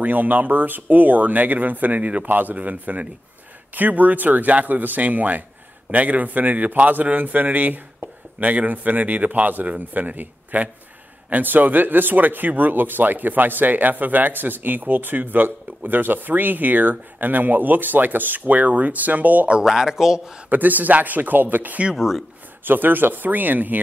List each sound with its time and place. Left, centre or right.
0.0 s speech: right
19.6 s speech: centre
20.4 s speech: right
21.9 s speech: centre
22.7 s speech: right